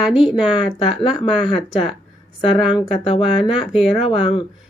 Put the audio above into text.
Pāṇinā talamāhacca saraṃ katvāna bheravaṃ.